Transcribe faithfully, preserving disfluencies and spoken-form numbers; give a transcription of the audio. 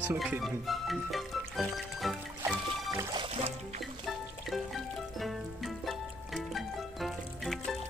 Slow Gaming.